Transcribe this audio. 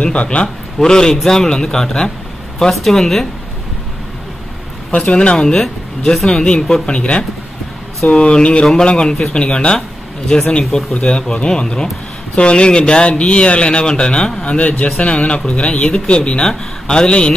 பார்க்கலாம். ஒரு ஒரு எக்ஸாம்பிள் வந்து காட்டுறேன். ஃபஸ்ட்டு வந்து நான் வந்து ஜெசனை வந்து இம்போர்ட் பண்ணிக்கிறேன். ஸோ நீங்கள் ரொம்பலாம் கன்ஃபியூஸ் பண்ணிக்க வேண்டாம், ஜெசன் இம்போர்ட் கொடுத்தா போதும், வந்துடும். ஸோ வந்து இங்கே டிஆரில் என்ன பண்ணுறேன்னா அந்த ஜெசனை வந்து நான் கொடுக்குறேன். எதுக்கு அப்படின்னா அதில் என்ன